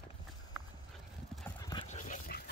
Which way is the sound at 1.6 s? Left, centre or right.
Centre.